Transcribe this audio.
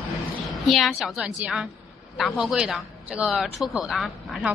液压小钻机啊，打货柜的，这个出口的啊，马上。